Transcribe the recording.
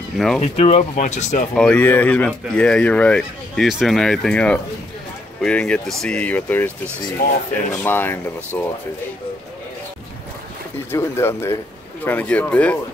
No. He threw up a bunch of stuff. Oh yeah, he's been. Yeah, you're right. He was throwing everything up. We didn't get to see what there is to see in the mind of a swordfish. What are you doing down there? Trying to get bit?